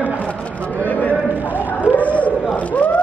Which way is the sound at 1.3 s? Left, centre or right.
Right.